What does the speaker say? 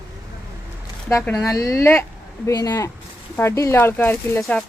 ഇതാക്കണ നല്ല പിന്നെ തടിയുള്ള ആൾക്കാർക്കില്ല.